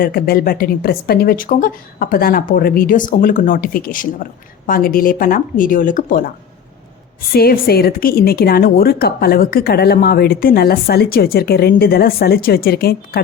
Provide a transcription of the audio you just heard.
இருக்க பெல் பட்டனையும் ப்ரெஸ் பண்ணி வச்சுக்கோங்க. அப்போ தான் நான் போடுற வீடியோஸ் உங்களுக்கு நோட்டிஃபிகேஷன் வரும். வாங்க, டிலே பண்ணாமல் வீடியோவுக்கு போகலாம். சேவ் செய்கிறதுக்கு இன்றைக்கி நான் ஒரு கப் அளவுக்கு கடலை மாவு எடுத்து நல்லா சலிச்சு வச்சுருக்கேன். 2 தடவை சலிச்சு வச்சுருக்கேன்.